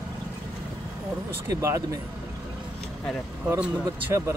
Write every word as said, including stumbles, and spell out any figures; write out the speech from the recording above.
और उसके बाद में फॉर्म नंबर छः भर।